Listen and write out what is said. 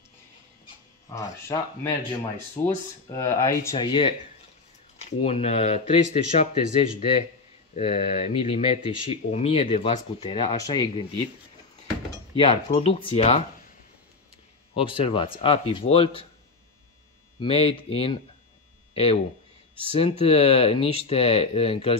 Așa, mergem mai sus. Aici e un 370 de milimetri și 1000 de W puterea, așa e gândit. Iar producția, observați, Apivolt, Made in EU. Sunt niște încălzători.